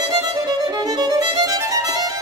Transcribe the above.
(no speech)